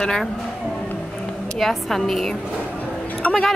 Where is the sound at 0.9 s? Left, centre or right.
Centre.